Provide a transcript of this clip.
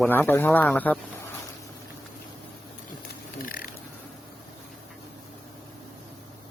น้ำกันข้างล่างนะครับ